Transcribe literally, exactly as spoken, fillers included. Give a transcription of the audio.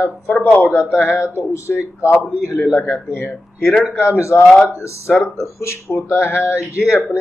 फरबा हो जाता है तो उसे काबली हलेला कहते हैं। हिरण का मिजाज सर्द खुश्क होता है। ये अपने।